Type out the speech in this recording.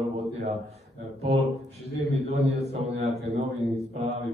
Roboty a vždy mi doniesol nejaké noviny, správy.